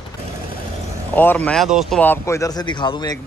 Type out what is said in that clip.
और मैं दोस्तों आपको इधर से दिखा दूं एक।